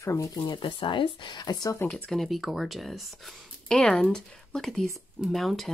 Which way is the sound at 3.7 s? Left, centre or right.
Centre.